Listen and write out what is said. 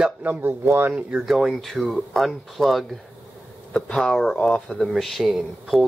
Step number one, you're going to unplug the power off of the machine. Pull